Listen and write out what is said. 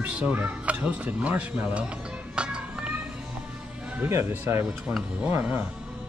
Soda, toasted marshmallow. We got to decide which ones we want, huh?